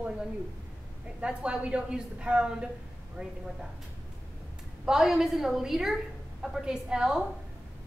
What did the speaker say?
On you. Right? That's why we don't use the pound or anything like that. Volume is in the liter, uppercase L.